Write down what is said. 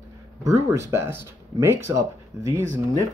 Brewer's Best makes up these nifty